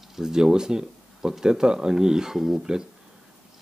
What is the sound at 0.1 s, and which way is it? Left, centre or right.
Speech, centre.